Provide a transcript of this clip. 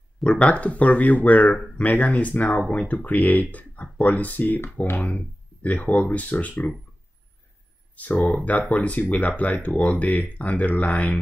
We're back to Purview, where Megan is now going to create a policy on the whole resource group. So that policy will apply to all the underlying